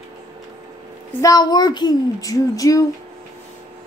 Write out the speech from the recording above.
It's not working, Juju.